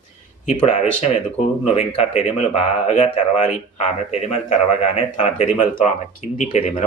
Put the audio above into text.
ఇప్పుడు ఆ విషయం ఎందుకు? నువ్వింకా పెదిమలు బాగా తెరవాలి. ఆమె పెదిమలు తెరవగానే తన పెదిమలతో ఆమె కింది పెదిమను